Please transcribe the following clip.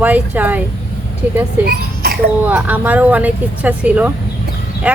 সবাই চায়, ঠিক আছে। তো আমারও অনেক ইচ্ছা ছিল।